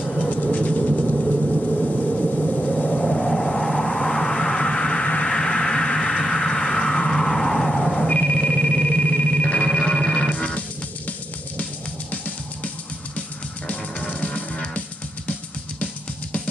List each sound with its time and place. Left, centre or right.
0.2 s vehicle: left
3.0 s vehicle: centre
8.1 s music: left
10.3 s music: left
13.7 s music: left